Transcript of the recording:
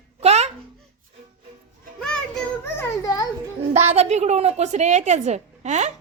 का दादा बिघडवू नकोस रे त्याच. हा.